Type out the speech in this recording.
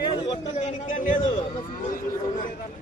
లేదు.